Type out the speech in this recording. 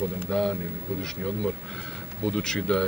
Slobodan dan ili godišnji odmor, budući da je